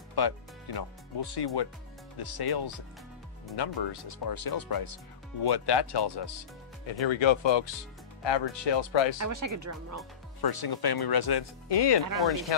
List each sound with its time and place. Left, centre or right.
0.1 s speech: left
6.9 s speech: left
9.2 s speech: right
10.4 s speech: left